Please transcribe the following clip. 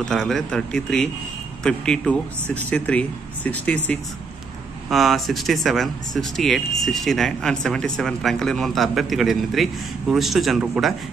ಅಂದರೆ 33, 52, 63, 66, 67, 68, 69 and 77 ರ್ಯಾಂಕಲ್ಲಿರುವಂಥ ಅಭ್ಯರ್ಥಿಗಳೇನಿದ್ರಿ, ಇವರಿಷ್ಟು ಜನರು ಕೂಡ.